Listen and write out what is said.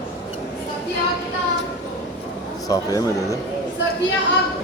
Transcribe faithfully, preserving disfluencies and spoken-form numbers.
Safiye Aktan. Safiye mi dedi? Safiye Aktan.